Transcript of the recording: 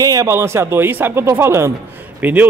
Quem é balanceador aí sabe o que eu tô falando. Pneu.